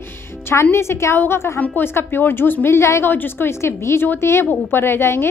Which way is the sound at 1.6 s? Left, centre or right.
Left.